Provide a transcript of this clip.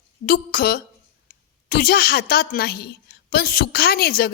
दुःख तुझ्या हातात नाही, पण सुखाने जग.